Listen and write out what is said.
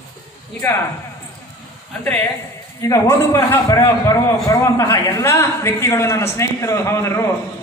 ಈಗ ಅಂದರೆ ಈಗ ಓದು ಬರಹ ಬರುವಂತಹ ಎಲ್ಲ ವ್ಯಕ್ತಿಗಳು ನನ್ನ ಸ್ನೇಹಿತರು ಸಹೋದರರು.